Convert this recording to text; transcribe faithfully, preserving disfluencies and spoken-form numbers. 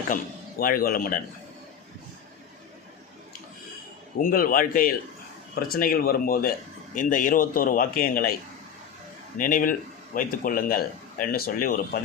வணக்கம், வாழ்க வளமுடன். உங்கள் வாழ்க்கையில் பிரச்சனைகள் வரும்போது இந்த இருபத்தோரு வாக்கியங்களை நினைவில் வைத்துக்கொள்ளுங்கள் என்று சொல்லி ஒரு பதிவு.